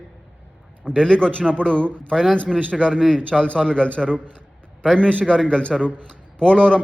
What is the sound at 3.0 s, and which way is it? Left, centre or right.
Speech, centre.